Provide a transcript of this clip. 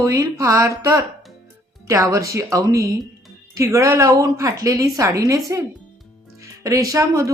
होईल फार तर. त्यावर्षी अवनी ठिगळं लावून फाटलेली साडी नेसेल. रेषामधून.